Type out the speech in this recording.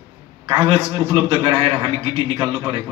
कागज उपलब्ध गराएर हामी गिटी निकाल्नु परेको।